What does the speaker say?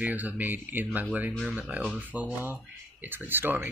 Videos I've made in my living room at my overflow wall, it's been storming.